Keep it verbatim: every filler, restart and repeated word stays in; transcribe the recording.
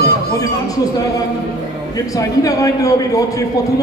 Und im Anschluss daran gibt es ein Niederrhein-Derby, dort trifft Fortuna.